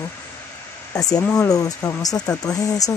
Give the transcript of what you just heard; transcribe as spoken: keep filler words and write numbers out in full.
Hacíamos los famosos tatuajes esos.